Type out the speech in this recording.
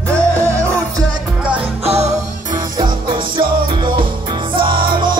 Nie uciekaj, o, świat osiągnął.